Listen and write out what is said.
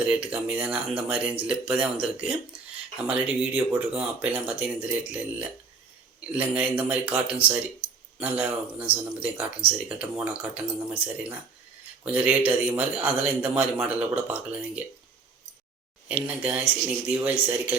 Rate கம்மி தானே. அந்த மாதிரி ரேஞ்சில் இப்போ தான் வந்திருக்கு. நம்ம ஆல்ரெடி வீடியோ போட்டிருக்கோம். அப்போல்லாம் பார்த்தீங்கன்னா இந்த ரேட்டில் இல்லை. இல்லைங்க. இந்த மாதிரி காட்டன் சாரி நல்லா, நான் சொன்ன பார்த்தீங்கன்னா காட்டன் சாரி, கட்டன் மோனா காட்டன், அந்த மாதிரி சாரீலாம் கொஞ்சம் ரேட் அதிகமாக இருக்குது. அதெல்லாம் இந்த மாதிரி மாடலில் கூட பார்க்கல நீங்கள். என்ன காய்ஸ், இன்றைக்கி தீபாவளி சாரி.